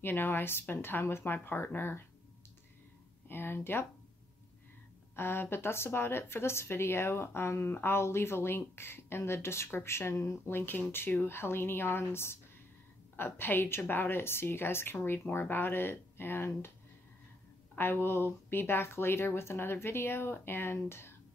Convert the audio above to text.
You know, I spent time with my partner, and yep. But that's about it for this video. I'll leave a link in the description linking to Helenion's page about it so you guys can read more about it. And I will be back later with another video, and